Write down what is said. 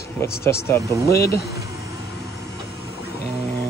Let's test out the lid. And